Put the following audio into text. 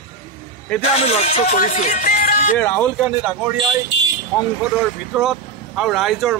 এতিয়া আমি লক্ষ্য কৰিছোঁ যে ৰাহুল গান্ধী ডাঙৰীয়াই সংসদৰ ভিতৰত আৰু ৰাইজৰ।